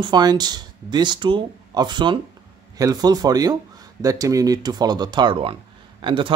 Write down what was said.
Find these two options helpful for you, that time you need to follow the third one. And the third